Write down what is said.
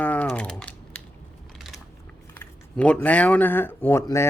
ว หมดแล้วนะฮะ หมดแล้ว